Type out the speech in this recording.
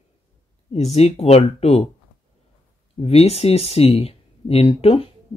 Is equal to VCC into